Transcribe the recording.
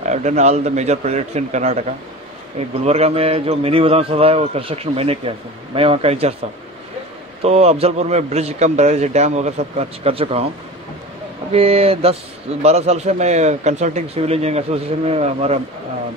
I have done all the major projects in Karnataka. Gulbarga में जो mini विधानसभा है वो कंस्ट्रक्शन मैंने किया था, मैं वहाँ का इंचार्ज था। तो अफजलपुर में ब्रिज कम बैरेज डैम वगैरह सब कर चुका हूँ। अभी 10-12 साल से मैं consulting civil engineering association में हमारा।